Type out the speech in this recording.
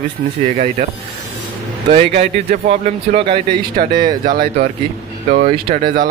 নিছি এই গাড়িটার। তো এই গাড়িটির যে প্রবলেম ছিল, গাড়িটা স্টার্টে জ্বালাইতো আর কি। তো স্টার্টে জ্বালা।